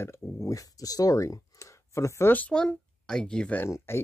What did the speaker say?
With the story. For the first one, I give it an